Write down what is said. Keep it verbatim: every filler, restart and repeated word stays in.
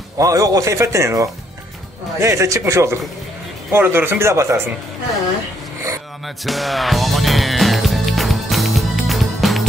Aa, yok o Seyfettin'in o. Neyse çıkmış olduk. Orada durursun bir daha basarsın. Kıyamete amanin.